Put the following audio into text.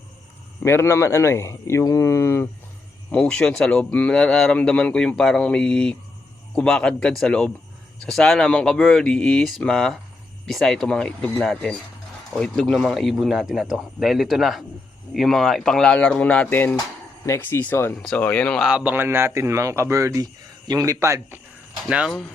Meron naman ano eh, yung motion sa loob. Nararamdaman ko yung parang may kumakadkad sa loob. So sana mga ka-birdie is mapisa itong mga itlog natin. O itlog ng mga ibon natin na to. Dahil ito na yung mga ipanglalaro natin next season. So yan ang aabangan natin mga ka-birdie. Yung lipad ng